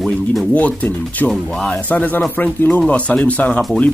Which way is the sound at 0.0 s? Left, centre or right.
Centre.